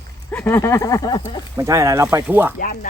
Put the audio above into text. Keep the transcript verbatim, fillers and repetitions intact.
ไม่ใช่อะไรเราไปทั่ว ย่าน